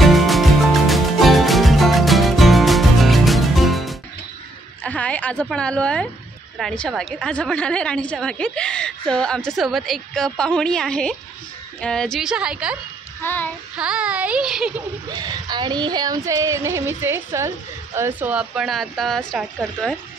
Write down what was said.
हाय, आज आपण आलो आहे राणीच्या बागेत. आज आपण आलो आहे राणीच्या बागेत. सो आमच्यासोबत एक पाहुणी आहे. जीविशा, हाय कर. हाय. हाय. आणि हे आमचे नेहमीचे सर. सो आपण आता स्टार्ट करतोय.